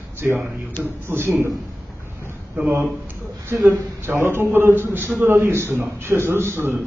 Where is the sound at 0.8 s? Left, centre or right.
Right.